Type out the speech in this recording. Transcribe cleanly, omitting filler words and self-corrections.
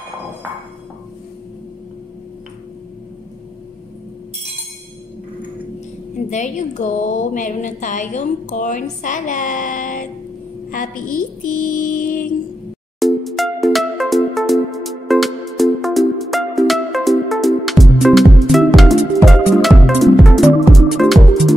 And there you go. Meron na tayong corn salad. Happy eating!